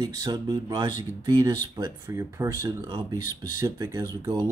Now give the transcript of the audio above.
Sun, Moon, Rising, and Venus, but for your person, I'll be specific as we go